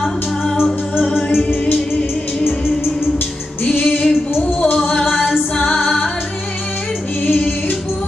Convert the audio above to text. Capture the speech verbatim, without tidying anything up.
Di bulan sari, di.